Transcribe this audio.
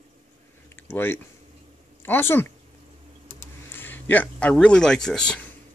Light. Awesome. Yeah, I really like this.